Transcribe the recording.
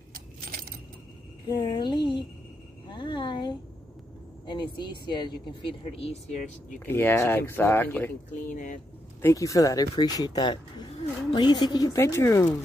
Girly, hi. And it's easier. You can feed her easier. You can. Yeah, exactly. You can clean it. Thank you for that. I appreciate that. What do you think of your bedroom?